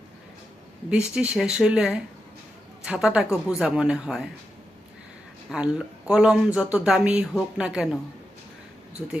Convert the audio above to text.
বৃষ্টি শেষ হইলে ছাতাটাকে বোঝা মনে হয়। আর কলম যত দামি হোক না কেন, যদি